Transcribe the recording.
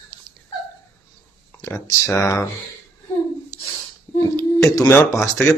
আচ্ছা, তুমি আমার পাশ থেকে।